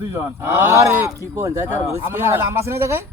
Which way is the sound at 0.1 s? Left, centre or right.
Right.